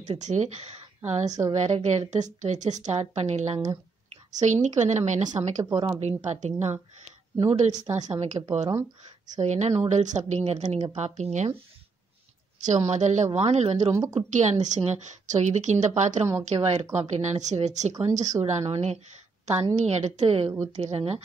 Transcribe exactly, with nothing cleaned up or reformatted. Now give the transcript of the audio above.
So விறகு எடுத்து வச்சு ஸ்டார்ட் பண்ணிடலாங்க. ஸோ இன்றைக்கி வந்து நம்ம என்ன சமைக்க போகிறோம் அப்படின்னு பார்த்தீங்கன்னா நூடுல்ஸ் தான் சமைக்க போகிறோம். ஸோ என்ன நூடுல்ஸ் அப்படிங்கிறத நீங்கள் பார்ப்பீங்க. ஸோ முதல்ல வானல் வந்து ரொம்ப குட்டியாக இருந்துச்சுங்க. ஸோ இதுக்கு இந்த பாத்திரம் ஓகேவா இருக்கும் அப்படின்னு நினச்சி வச்சு கொஞ்சம் சூடானோடனே தண்ணி எடுத்து ஊற்றிடுறேங்க.